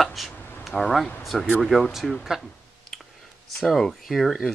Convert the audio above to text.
All right, so here we go to cutting. So here is